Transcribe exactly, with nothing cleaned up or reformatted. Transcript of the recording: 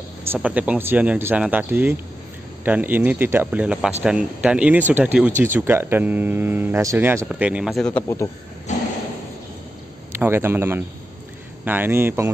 Seperti pengujian yang di sana tadi, dan ini tidak boleh lepas, dan dan ini sudah diuji juga dan hasilnya seperti ini, masih tetap utuh. Oke teman-teman. Nah, ini pengujian.